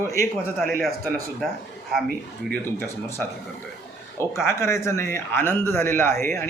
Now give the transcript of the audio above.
1 वाजत आलेले असताना सुद्धा हा मी व्हिडिओ तुमच्यासमोर सादर करतोय. अहो, का करायचं नाही? आनंद झालेला आहे आणि.